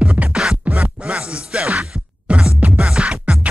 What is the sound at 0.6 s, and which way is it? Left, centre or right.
Music, right.